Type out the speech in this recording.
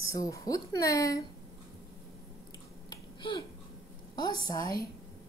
Sú chutné. Ozaj.